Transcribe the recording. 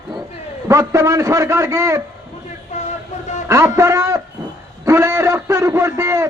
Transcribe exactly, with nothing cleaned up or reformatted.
বর্তমান সরকারকে আপনারা জুলাই রক্তের উপর দিয়ে।